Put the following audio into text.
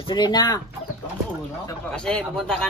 Gasolina. Kasi pupunta ka.